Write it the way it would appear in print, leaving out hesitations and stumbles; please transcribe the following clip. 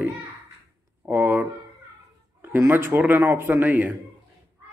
और हिम्मत छोड़ देना ऑप्शन नहीं है।